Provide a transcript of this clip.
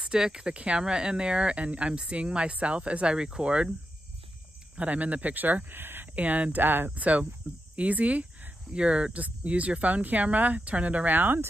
Stick the camera in there and I'm seeing myself as I record, but I'm in the picture. And so easy, just use your phone camera, turn it around.